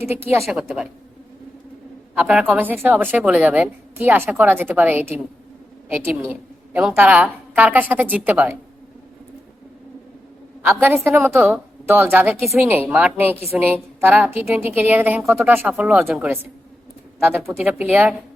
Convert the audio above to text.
কি আশা করতে পারি? আপনারা কমেন্ট সেকশনে অবশ্যই বলে যাবেন কি আশা করা যেতে পারে এই টিম নিয়ে এবং তারা কার কার সাথে জিততে পারে। আফগানিস্তানের মতো দল যাদের কিছুই নেই, মাঠ নেই, কিছু নেই, তারা টি-20 ক্যারিয়ারে দেখেন কতটা সাফল্য অর্জন করেছে। তাদের প্রতিটা প্লেয়ার।